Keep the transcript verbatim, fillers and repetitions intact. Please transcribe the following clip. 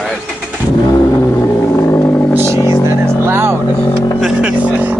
Jeez, that is loud.